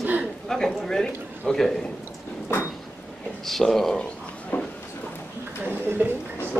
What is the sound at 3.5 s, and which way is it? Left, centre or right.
Speech, centre.